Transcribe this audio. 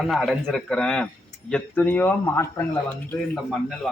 அடைஞ்சிருக்கிறேன். எத்தனையோ மாற்றங்களை வந்து இந்த மண்ணில்.